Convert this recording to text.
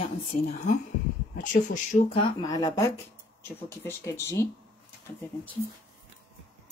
نسيناها. غتشوفوا الشوكة مع la bague، تشوفوا كيفاش كتجي. قلبي بنتي.